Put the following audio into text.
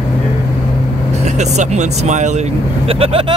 Yeah. Someone smiling.